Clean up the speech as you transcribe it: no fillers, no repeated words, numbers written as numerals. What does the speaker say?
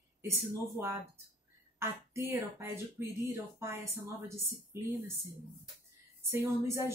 esse novo hábito, a ter, ó Pai, adquirir, ó Pai, essa nova disciplina, Senhor. Senhor, nos ajude.